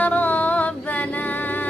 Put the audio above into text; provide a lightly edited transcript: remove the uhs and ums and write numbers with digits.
Rabbana.